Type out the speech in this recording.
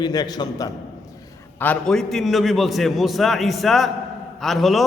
নেক সন্তান। আর ওই তিন নবী বলছে মুসা, ঈসা আর হলো।